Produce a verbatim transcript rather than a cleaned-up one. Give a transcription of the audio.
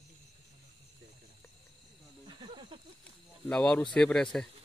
लवारू सेप रहसे।